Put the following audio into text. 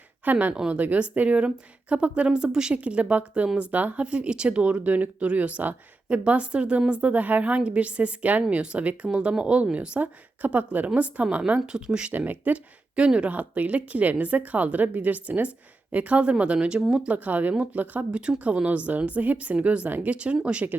Hemen onu da gösteriyorum. Kapaklarımızı bu şekilde baktığımızda hafif içe doğru dönük duruyorsa ve bastırdığımızda da herhangi bir ses gelmiyorsa ve kımıldama olmuyorsa kapaklarımız tamamen tutmuş demektir. Gönül rahatlığıyla kilerinize kaldırabilirsiniz. Kaldırmadan önce mutlaka ve mutlaka bütün kavanozlarınızı hepsini gözden geçirin. O şekilde.